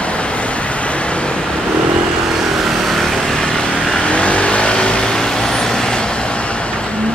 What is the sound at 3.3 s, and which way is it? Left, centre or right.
Vehicle, centre.